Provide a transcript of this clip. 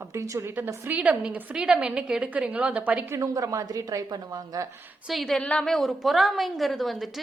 அப்படின்னு சொல்லிட்டு அந்த ஃப்ரீடம், நீங்கள் ஃப்ரீடம் என்னைக்கு எடுக்கிறீங்களோ அதை பறிக்கணுங்கிற மாதிரி ட்ரை பண்ணுவாங்க. ஸோ இது எல்லாமே ஒரு பொறாமைங்கிறது வந்துட்டு.